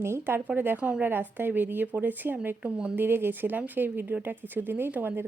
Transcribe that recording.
নেই। তারপরে দেখো আমরা রাস্তায় বেরিয়ে পড়েছি, আমরা একটু মন্দিরে গেছিলাম, সেই ভিডিওটা কিছুদিনেই তোমাদের।